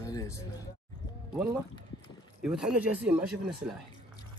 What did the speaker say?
والله يبغى إحنا جالسين ما شفنا سلاح.